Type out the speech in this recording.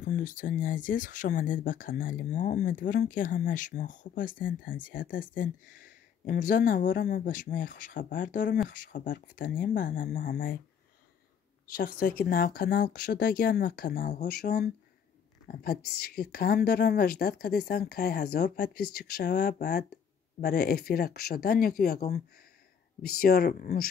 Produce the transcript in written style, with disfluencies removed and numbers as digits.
Дӯстони азиз, хушомадед ба канали мо. Умедворам, ки ҳамаи шумо хуб ҳастен, тансиҳат ҳастен. Имрӯза навора мо ба шумо як хушхабар дорам. Як хушхабар гуфтанем ба ҳамаи шахсое, ки нав канал кушодагианд ва каналҳошон подписчики кам доранд ва ждать кардесанд, кай 1000 подписчик шава, баъд барои эфира кушодан ё ки ягон бисёр.